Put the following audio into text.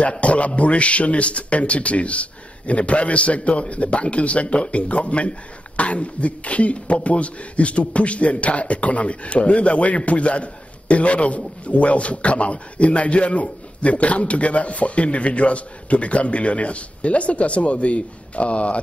They are collaborationist entities in the private sector, in the banking sector, in government, and the key purpose is to push the entire economy. Right. Knowing that when you push that, a lot of wealth will come out. In Nigeria, no. They've come together for individuals to become billionaires. Let's look at some of the